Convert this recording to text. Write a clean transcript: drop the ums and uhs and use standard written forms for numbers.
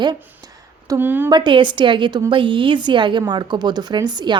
ತುಂಬ ಟೇಸ್ಟಿಯಾಗಿ ತುಂಬ ಈಸಿಯಾಗಿ ಮಾಡ್ಕೋಬೋದು ಫ್ರೆಂಡ್ಸ್.